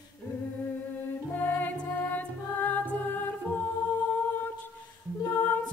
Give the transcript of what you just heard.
U leidt het water voort, langs.